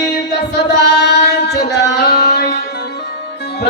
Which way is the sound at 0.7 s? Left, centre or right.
Left.